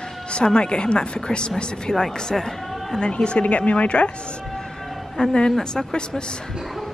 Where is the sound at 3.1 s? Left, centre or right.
Left.